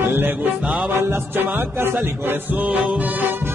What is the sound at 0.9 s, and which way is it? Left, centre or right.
Music, right.